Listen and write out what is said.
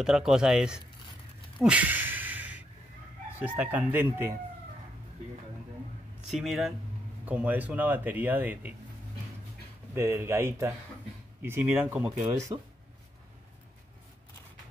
Otra cosa es, uff, eso está candente. Si miran como es una batería de delgadita. Y si miran cómo quedó esto.